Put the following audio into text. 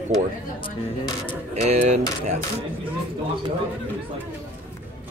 4. And pass.